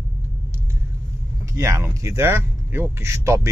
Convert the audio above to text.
Kiállunk ide, jó kis stabil.